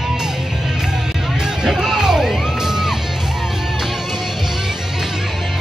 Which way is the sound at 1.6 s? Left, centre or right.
Centre.